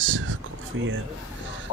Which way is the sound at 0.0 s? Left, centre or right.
Right.